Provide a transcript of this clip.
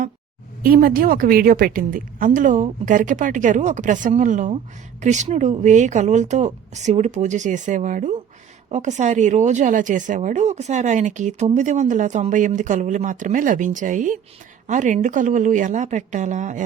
ఈ మధ్య ఒక వీడియో పెట్టింది. అందులో గరికపాటి గారు ఒక ప్రసంగంలో కృష్ణుడు 1000 కలువలతో శివుడి పూజ చేసేవాడు, ఒకసారి రోజు అలా చేసేవాడు, ఒకసారి ఆయనకి 998 కలువలు మాత్రమే లభించాయి. ఆ 2 కలువలు ఎలా పెట్టాలా,